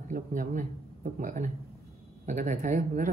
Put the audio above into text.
Lúc nhắm này, lúc mở này. Bạn có thể thấy không? Rất.